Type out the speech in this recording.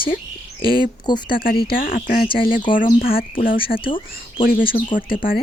এই কোফতা কারিটা আপনারা চাইলে গরম ভাত পোলাওর সাথেও পরিবেশন করতে পারেন।